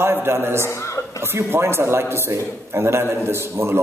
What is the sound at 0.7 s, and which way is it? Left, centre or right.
Speech, left.